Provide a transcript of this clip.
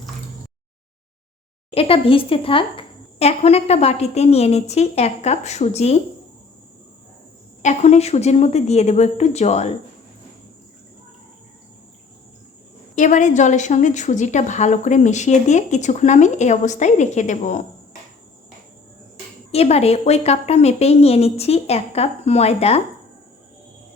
এটা ভিজতে থাক। এখন একটা বাটিতে নিয়ে নিচ্ছি 1 কাপ সুজি। এখন এই সুজির মধ্যে দিয়ে দেবো একটু জল। এবারে জলের সঙ্গে সুজিটা ভালো করে মিশিয়ে দিয়ে কিছুক্ষণ আমি এই অবস্থায় রেখে দেব। এবারে ওই কাপটা মেপেই নিয়ে নিচ্ছি 1 কাপ ময়দা।